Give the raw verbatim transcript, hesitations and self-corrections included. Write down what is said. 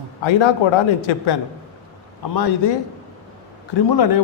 అయినా కూడా నేను చెప్పాను, అమ్మా ఇది క్రిములు అనేవి.